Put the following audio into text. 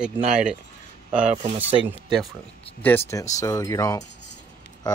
Ignite it from a safe distance so you don't